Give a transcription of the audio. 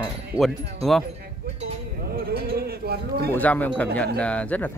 uốn đúng không? Cái bộ dăm em cảm nhận là rất là.